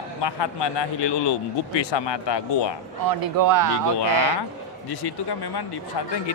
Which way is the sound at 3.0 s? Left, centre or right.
Right.